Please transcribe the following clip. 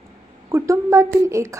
कुटुंबातील एखाद्या.